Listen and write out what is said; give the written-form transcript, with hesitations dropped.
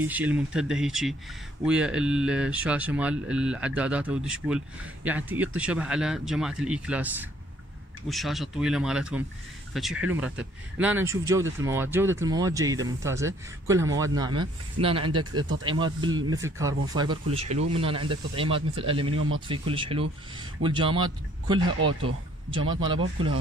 شيء الممتدة هيجي ويا الشاشة مال العدادات أو الدشبول، يعني يعطي شبه على جماعة ال E-Class والشاشه الطويلة مالتهم، فشي حلو مرتب. الآن نشوف جوده المواد، جوده المواد جيدة ممتازة، كلها مواد ناعمة. هنا عندك تطعيمات مثل carbon fiber كلش حلو، من هنا عندك تطعيمات مثل الومنيوم مطفي كلش حلو، والجامات كلها auto، جامات مال الأبواب كلها.